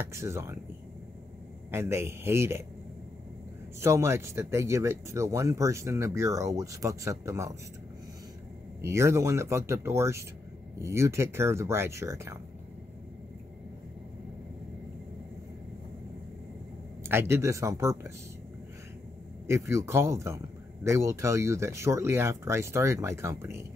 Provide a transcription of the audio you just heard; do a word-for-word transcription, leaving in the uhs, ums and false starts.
Taxes on me. And they hate it. So much that they give it to the one person in the bureau which fucks up the most. You're the one that fucked up the worst. You take care of the Bradsher account. I did this on purpose. If you call them, they will tell you that shortly after I started my company,